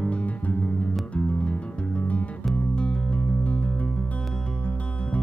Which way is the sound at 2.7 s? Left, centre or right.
Left.